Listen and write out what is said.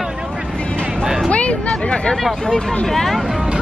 Wait, no, They got AirPod Pros and shit. Back?